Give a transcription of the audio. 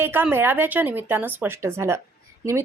एका मेळाव्याच्या निमित्तानं स्पष्ट झालं.